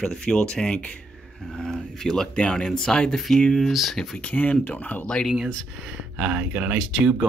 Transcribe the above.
For the fuel tank, if you look down inside the fuse, if we can, don't know how lighting is, you got a nice tube going.